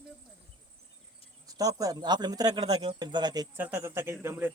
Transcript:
Stop कर. आपल्या मित्राकडे दाखव. बघा, ते चलता चलता काही दमले.